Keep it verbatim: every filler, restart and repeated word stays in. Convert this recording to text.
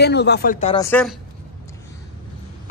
¿Qué nos va a faltar hacer?